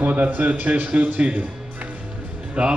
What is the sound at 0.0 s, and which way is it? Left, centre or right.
A man's voice, right.